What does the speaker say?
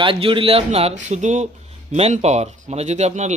কাজ জুড়লে আপনার শুধু ম্যান পাওয়ার, মানে যদি আপনার।